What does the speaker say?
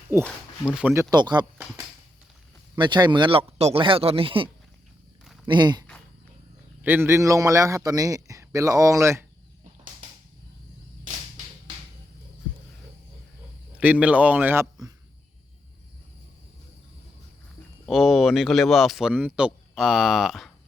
อู้เหมือนฝนจะตกครับ ไม่ใช่เหมือนหรอกตกแล้วตอนนี้ นี่ รินรินลงมาแล้วครับ ตอนนี้เป็นละอองเลย รินเป็นละอองเลยครับ โอ้นี่เขาเรียกว่าฝนตก